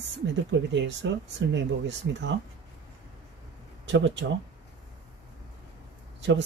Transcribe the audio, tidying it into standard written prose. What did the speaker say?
매듭법에 대해서 설명해 보겠습니다. 접었죠?